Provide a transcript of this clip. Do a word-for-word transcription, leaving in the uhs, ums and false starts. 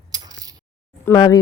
మా.